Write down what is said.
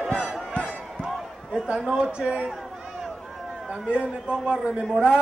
Esta noche también me pongo a rememorar.